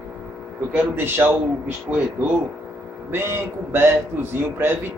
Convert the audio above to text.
Eu quero deixar o escorredor bem cobertozinho para evitar.